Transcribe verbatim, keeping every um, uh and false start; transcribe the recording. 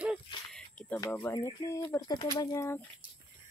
Kita bawa banyak nih, berkatnya banyak.